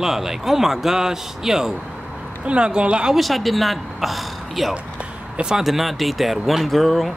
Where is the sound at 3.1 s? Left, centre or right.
Centre.